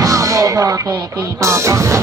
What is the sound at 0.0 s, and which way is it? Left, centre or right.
Music, right.